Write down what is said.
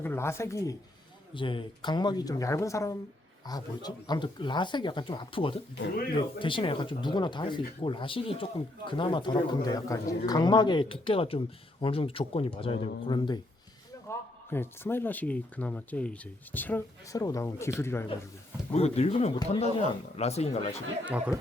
라섹이 이제 각막이 좀 얇은 사람, 아 뭐였지? 아무튼 라섹이 약간 좀 아프거든? 근데 대신에 약간 좀 누구나 다 할 수 있고 라식이 조금 그나마 덜 아픈데 약간 이제 각막의 두께가 좀 어느 정도 조건이 맞아야 되고 그런데 그냥 스마일 라식이 그나마 제일 이제 새로 나온 기술이라 해가지고. 뭐 이거 늙으면 못 한다지 않나? 라섹인가 라식이? 아 그래?